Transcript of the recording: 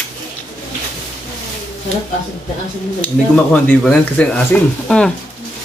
Sarap, asim na asim mo. Hindi ko makuha ang difference kasi ang asim.